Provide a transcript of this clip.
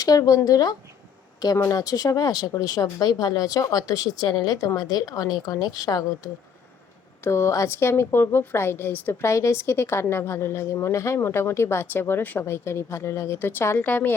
নমস্কার বন্ধুরা, কেমন আছো সবাই? আশা করি সবাই ভালো আছো। অতসীর চ্যানেলে তোমাদের অনেক অনেক স্বাগত। তো আজকে আমি করব ফ্রাইড রাইস। তো ফ্রাইড রাইস খেতে কার না ভালো লাগে? মনে হয় মোটামুটি বাচ্চা বড় সবাইকারই ভালো লাগে। তো চালটা আমি